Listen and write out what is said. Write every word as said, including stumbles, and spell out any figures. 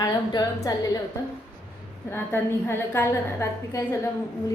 आळम टळम चाललेलं होतं. तर आता निघालं. काल रात्री काय झालं, मुली.